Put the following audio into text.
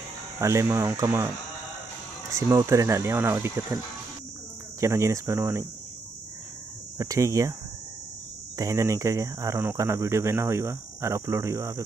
ᱟᱞᱮ ᱢᱟ ᱚᱱᱠᱟ ᱢᱟ ᱥᱤᱢᱟᱹ ᱩᱛᱟᱹᱨ ᱦᱮᱱᱟᱜ ᱞᱮᱭᱟ, ᱚᱱᱟ ᱤᱫᱤ ᱠᱟᱛᱮᱫ ᱪᱮᱫ ᱦᱚᱸ ᱡᱤᱱᱤᱥ ᱵᱟᱹᱱᱩᱜ ᱟᱹᱱᱤᱡ᱾ ᱛᱚ ᱴᱷᱤᱠ ᱜᱮᱭᱟ, ᱛᱮᱦᱮᱧ ᱫᱚ ᱱᱤᱝᱠᱟᱹ ᱜᱮ, ᱟᱨᱦᱚᱸ ᱱᱚᱝᱠᱟᱱᱟᱜ ᱵᱷᱤᱰᱤᱭᱳ ᱵᱮᱱᱟᱣ ᱦᱩᱭᱩᱜᱼᱟ ᱟᱨ ᱟᱯᱞᱳᱰ ᱦᱩᱭᱩᱜᱼᱟ᱾ ᱟᱯᱮ।